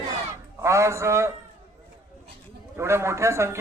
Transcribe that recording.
आज एवढ्या मोठ्या संख्येने.